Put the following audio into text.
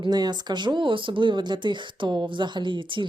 Одне скажу, особливо для тих, хто взагалі тільки.